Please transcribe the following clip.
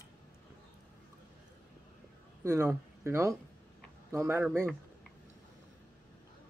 You know, if you don't, don't matter to me.